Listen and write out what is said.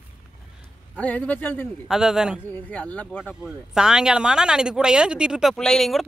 ஆனால் எது வச்சாலும் தின்னுக்கு. அதான் தானே. அரிசி எல்லாம் போட்டால் போகுது. சாயங்காலமானா நான் இது கூட ஏன் சுற்றிட்டு இருப்பேன், பிள்ளைகளையும் கூட.